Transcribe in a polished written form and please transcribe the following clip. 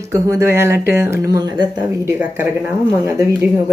කොහොමද ඔයාලට? ඔන්න මං අදත් තව වීඩියෝ එකක් අරගෙන ආවා. මං අද වීඩියෝ එක.